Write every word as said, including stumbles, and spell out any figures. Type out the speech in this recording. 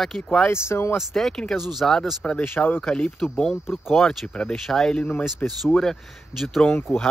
Aqui quais são as técnicas usadas para deixar o eucalipto bom para o corte, para deixar ele numa espessura de tronco.